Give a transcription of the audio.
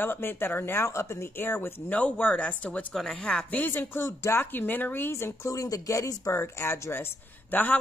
Development that are now up in the air with no word as to what's going to happen. These include documentaries, including the Gettysburg Address, the